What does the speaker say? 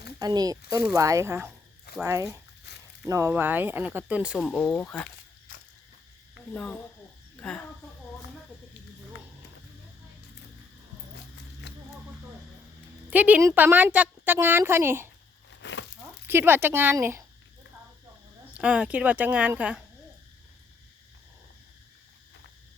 อันนี้ต้นหวายค่ะหวาย หน่อหวาย อันนี้ก็ต้นส้มโอค่ะ พี่น้อง ค่ะ ที่ดินประมาณจักงานค่ะนี่ คิดว่าจักงานนี่ คิดว่าจะงานค่ะ